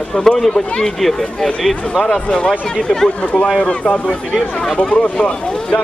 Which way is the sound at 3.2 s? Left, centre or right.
Left.